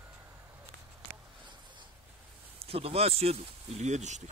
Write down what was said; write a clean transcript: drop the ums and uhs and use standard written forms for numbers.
Что, давай я съеду или едешь ты?